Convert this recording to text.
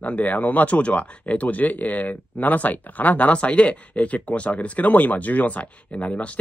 なんで、まあ、長女は、当時、7歳かな ?7 歳で、結婚したわけですけども、今14歳になりまし